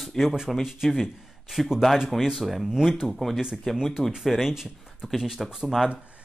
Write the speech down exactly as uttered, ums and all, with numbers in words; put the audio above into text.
Eu, particularmente, tive dificuldade com isso, é muito, como eu disse aqui, é muito diferente do que a gente está acostumado.